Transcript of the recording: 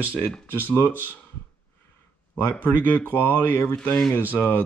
It just looks like pretty good quality. Everything is